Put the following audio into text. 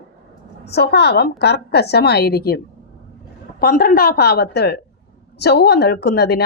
സ്വഭാവം കർക്കശമായിരിക്കും. 12-ാം ഭാവത്തിൽ ചൊവ്വ നിൽക്കുന്നതിനാൽ.